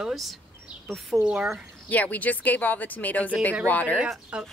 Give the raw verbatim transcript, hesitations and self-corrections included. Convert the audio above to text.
Before. Yeah, we just gave all the tomatoes a big water. A, a,